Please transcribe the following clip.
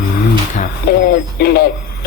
ม ครับ มันได้